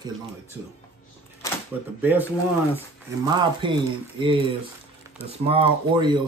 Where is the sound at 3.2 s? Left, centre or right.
Centre.